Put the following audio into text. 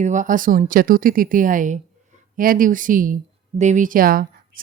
असून चतुर्थी तिथी आहे. या दिवशी देवीच्या.